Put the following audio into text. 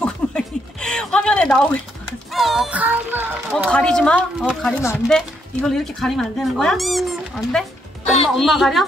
고구마이 화면에 나오고 있어. 가리지 마. 가리면 안 돼. 이걸 이렇게 가리면 안 되는 거야? 안 돼? 엄마 가려?